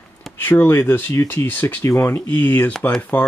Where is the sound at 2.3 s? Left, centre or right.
Left.